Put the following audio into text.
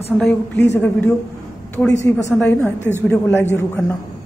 पसंद आई होगी। प्लीज़ अगर वीडियो थोड़ी सी पसंद आई ना तो इस वीडियो को लाइक ज़रूर करना।